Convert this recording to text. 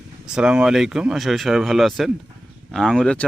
আসসালামু আলাইকুম, আশা করি সবাই ভালো আছেন। আঙুরের।